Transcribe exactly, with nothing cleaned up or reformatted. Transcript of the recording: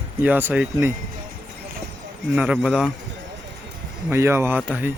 या साईडने नर्मदा मैया वाहत आहे.